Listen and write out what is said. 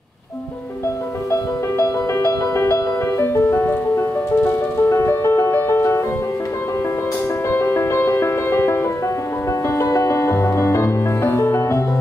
(no speech)